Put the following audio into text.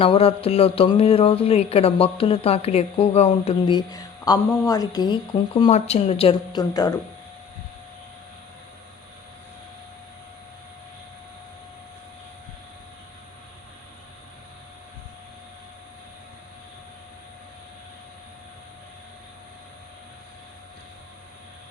నవరాత్రుల్లో 9 రోజులు ఇక్కడ భక్తుల తాకిడి ఎక్కువగా ఉంటుంది. అమ్మవారికి కుంకుమార్చనలు జరుపుతుంటారు.